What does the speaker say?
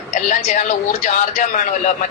എല്ലാം ചെയ്യാനുള്ള ഊർജ്ജം ആർജവം വേണമല്ലോ.